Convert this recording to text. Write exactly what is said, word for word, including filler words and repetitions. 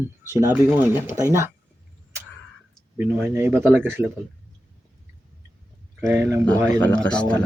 Sinabi ko nga, yan, patay na. Binuhay niya. Iba talaga sila, tol. Kaya lang buhay ng mga Napakalakas tauhan.